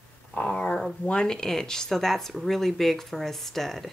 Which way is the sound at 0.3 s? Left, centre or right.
Left.